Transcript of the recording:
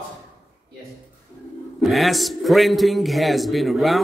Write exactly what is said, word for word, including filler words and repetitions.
Yes. Mass printing has been around.